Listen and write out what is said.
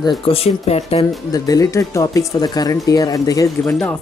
The question pattern, the deleted topics for the current year, and they have given the